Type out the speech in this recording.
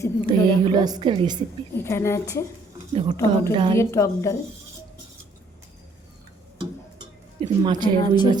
তো এই হলো আজকের রেসিপি। এখানে আছে দেখো টক ডাল, দিয়ে টক ডাল, মাছের রুই মাছ।